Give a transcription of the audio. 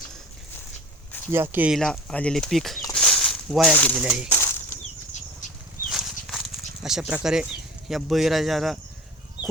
या केळीला आलेले पीक वाया गेलेले आहे. अशा प्रकारे या बळीराजाला.